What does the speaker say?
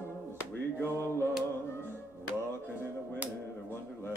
As we go along, walking in a winter wonderland.